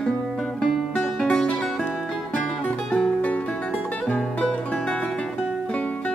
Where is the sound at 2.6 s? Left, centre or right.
Left.